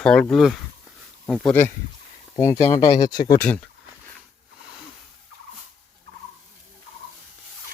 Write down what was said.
ফলগুলোর উপরে পৌঁছানোটাই হচ্ছে কঠিন।